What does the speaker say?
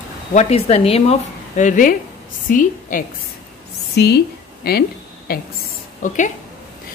What is the name of ray? CX. C and X. Okay.